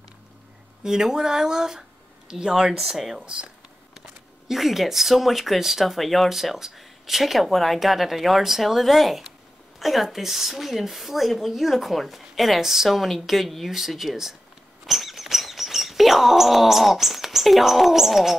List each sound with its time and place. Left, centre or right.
0.8 s speech: centre
4.5 s speech: centre
14.9 s chirp: centre